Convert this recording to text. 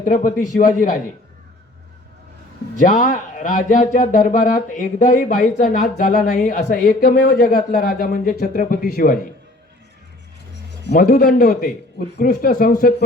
छत्रपती शिवाजी राजे, ज्या राजाच्या दरबारात एकदाही बाईचा नाच झाला नाही असा एकमेव जगातला राजा म्हणजे छत्रपती शिवाजी. मधुदंड होते, उत्कृष्ट संसद.